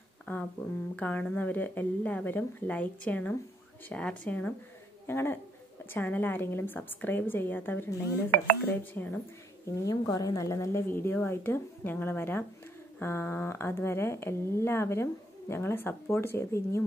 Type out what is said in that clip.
കാണുന്നവർ എല്ലാവരും ലൈക്ക് ചെയ്യണം, ഷെയർ ചെയ്യണം. ഞങ്ങളുടെ ചാനൽ ആരെങ്കിലും സബ്സ്ക്രൈബ് ചെയ്യാത്തവരുണ്ടെങ്കിൽ സബ്സ്ക്രൈബ് ചെയ്യണം. ഇനിയും കുറേ നല്ല നല്ല വീഡിയോ ആയിട്ട് ഞങ്ങൾ വരാം. അതുവരെ എല്ലാവരും ഞങ്ങളെ സപ്പോർട്ട് ചെയ്ത് ഇനിയും.